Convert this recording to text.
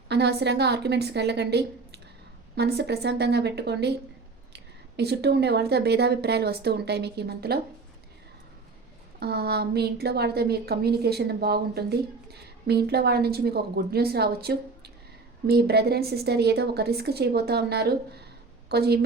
అనవసరంగా ఆర్గ్యుమెంట్స్కి వెళ్ళకండి. మనసు ప్రశాంతంగా పెట్టుకోండి. మీ చుట్టూ ఉండే వాళ్ళతో భేదాభిప్రాయాలు వస్తూ ఉంటాయి మీకు ఈ మంత్లో. మీ ఇంట్లో వాళ్ళతో మీ కమ్యూనికేషన్ బాగుంటుంది. మీ ఇంట్లో వాళ్ళ నుంచి మీకు ఒక గుడ్ న్యూస్ రావచ్చు. మీ brother and sister ఏదో ఒక రిస్క్ చేయబోతూ ఉన్నారు. కొంచెం.